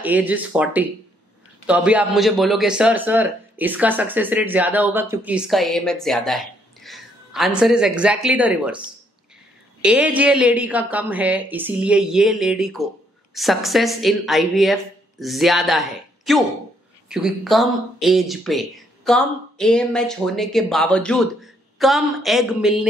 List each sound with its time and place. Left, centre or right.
0.0 s a man's voice: centre
9.8 s a man's voice: centre